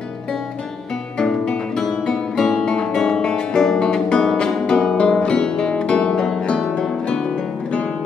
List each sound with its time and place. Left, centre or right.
1.1 s music: centre
2.3 s music: centre
2.6 s guitar: left
2.9 s music: centre